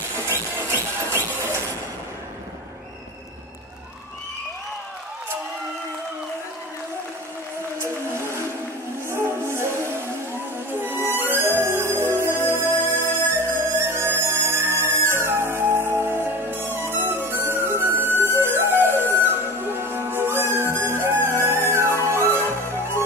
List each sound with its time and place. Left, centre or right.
0.2 s music: right
7.8 s whale vocalization: right
9.1 s music: right